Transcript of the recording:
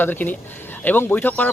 তাদেরকে নিয়ে। এবং বৈঠক করার